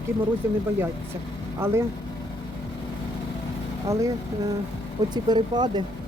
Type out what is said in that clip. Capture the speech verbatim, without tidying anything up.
Які морозів не бояться. Але, але е, оці перепади.